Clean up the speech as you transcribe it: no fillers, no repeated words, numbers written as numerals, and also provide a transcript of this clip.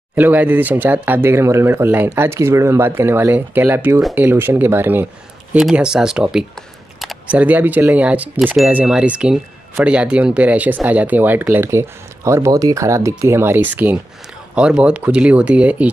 Hello guys, this is Shamshad, आप देख रहे हैं moral made online. आज की इस वीडियो में हम बात करने वाले हैं कैलाप्योर ए लोशन के बारे में, एक ही हसास टॉपिक। सर्दियाँ भी चल रही हैं आज, जिसकी वजह से हमारी स्किन फट जाती है, उन पर रैशेस आ जाते हैं वाइट कलर के और बहुत ही ख़राब दिखती है हमारी स्किन और बहुत खुजली होती है।